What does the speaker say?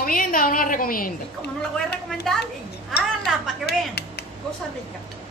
¿Recomienda o no la recomienda? Y como no la voy a recomendar, háganla para que vean. Cosa rica.